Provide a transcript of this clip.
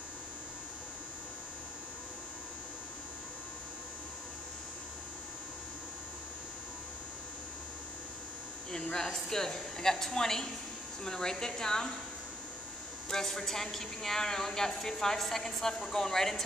And rest, good. I got 20, so I'm gonna write that down. Rest for 10, keeping out. I only got 5 seconds left. We're going right into